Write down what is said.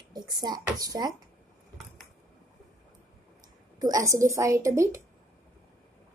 extract to acidify it a bit.